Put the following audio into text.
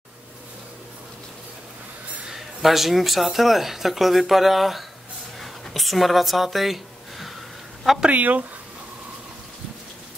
Vážení přátelé, takhle vypadá 28. apríl.